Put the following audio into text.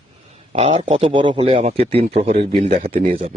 আর কত বড় হলে আমাকে তিন প্রহরের বিল দেখাতে নিয়ে যাবে?